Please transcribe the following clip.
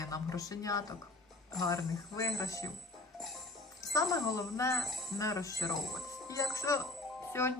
Нам грошеняток, гарних виграшів. Саме головне — не розчаровуватись. І якщо сьогодні.